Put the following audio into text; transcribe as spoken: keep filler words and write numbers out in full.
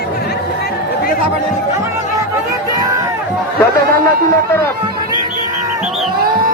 যত বাংলা।